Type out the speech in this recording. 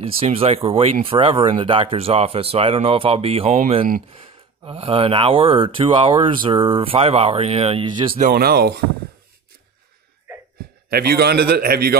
It seems like we're waiting forever in the doctor's office, so I don't know if I'll be home in an hour or 2 hours or 5 hours. You know, you just don't know. Have you gone to